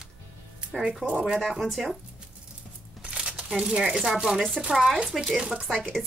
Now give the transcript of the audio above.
Very cool. I'll wear that one too. And here is our bonus surprise, which it looks like is